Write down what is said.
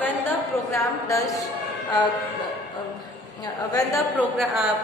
When the program